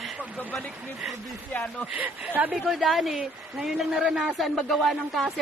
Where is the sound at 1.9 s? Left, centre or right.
Right.